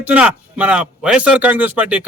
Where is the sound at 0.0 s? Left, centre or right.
Centre.